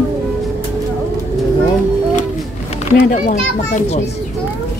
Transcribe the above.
Yeah, that one. Mac and cheese.